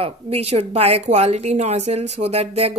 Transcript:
We should buy a quality nozzle so that they're